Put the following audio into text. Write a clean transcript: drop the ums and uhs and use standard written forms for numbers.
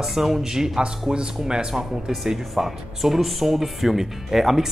De as coisas começam a acontecer de fato. Sobre o som do filme, a mixagem